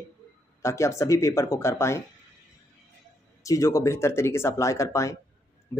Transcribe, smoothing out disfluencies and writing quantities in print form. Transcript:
ताकि आप सभी पेपर को कर पाएँ, चीज़ों को बेहतर तरीके से अप्लाई कर पाएँ।